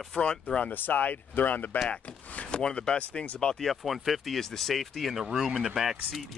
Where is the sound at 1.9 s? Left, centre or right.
Left.